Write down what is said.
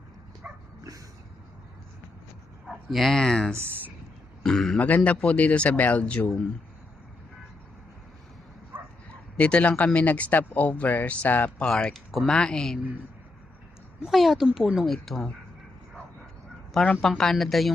Yes. Maganda po dito sa Belgium. Dito lang kami nag-stop over sa park, kumain. Ano kaya itong punong ito? Parang pang Canada yung